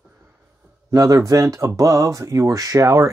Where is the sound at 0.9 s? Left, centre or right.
Right.